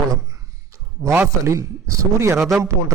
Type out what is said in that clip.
கோலம். வாசலில் சூரிய ரதம் போன்ற.